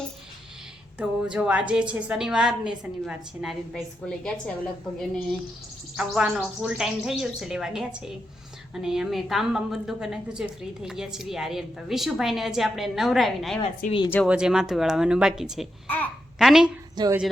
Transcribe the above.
તો જો આજે છે શનિવાર ને શનિવાર છે, નારાયણભાઈ સ્કૂલે ગયા છે. હવે લગભગ એને આવવાનો ફૂલ ટાઈમ થઈ ગયો છે, લેવા ગયા છે. અને અમે કામ બામ બધું કરી નાખ્યું છે, ફ્રી થઈ ગયા છે. આર્યનભાઈ, વિશુભાઈને હજી આપણે નવરાવીને આવ્યા સીવી. જવો જે માથું વળાવવાનું બાકી છે કાને જો હજી.